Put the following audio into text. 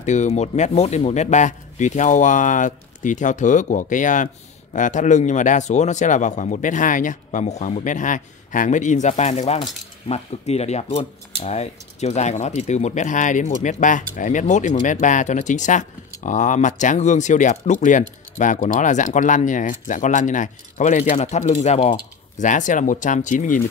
Từ 1m1 đến 1m3 tùy theo thớ của cái thắt lưng, nhưng mà đa số nó sẽ là vào khoảng 1m2 nhá, và một khoảng 1m2. Hàng made in Japan cho các bác này, mặt cực kỳ là đẹp luôn. Đấy, chiều dài của nó thì từ 1m2 đến 1m3, đấy, 1m1 đến 1m3 cho nó chính xác. Đó, mặt tráng gương siêu đẹp, đúc liền, và của nó là dạng con lăn như này, dạng con lăn như này. Các bác lên cho em là thắt lưng da bò, giá sẽ là 190.000.